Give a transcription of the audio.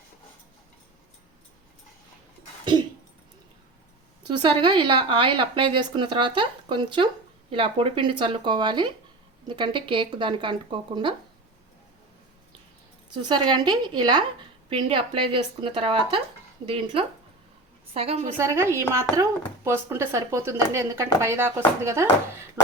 చూసారుగా, ఇలా oil apply చేసుకున్న తర్వాత కొంచెం ఇలా పొడిపిండి చల్లుకోవాలి, ఎందుకంటే కేక్ దానికి అంటుకోకుండా. చూసారుగా అండి, ఇలా పిండి అప్లై చేసుకున్న తర్వాత దీంట్లో సగం చూసారుగా ఈ మాత్రం పోసుకుంటే సరిపోతుందండి, ఎందుకంటే పైదాకా వస్తుంది కదా.